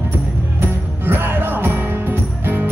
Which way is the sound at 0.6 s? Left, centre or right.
Right.